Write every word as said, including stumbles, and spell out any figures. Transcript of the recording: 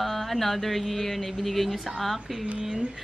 Another year na ibinigay niyo sa akin.